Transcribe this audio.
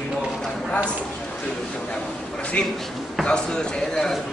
Dantas từ trường đại học Brazil. Giáo sư sẽ.